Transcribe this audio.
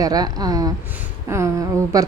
ಅವು.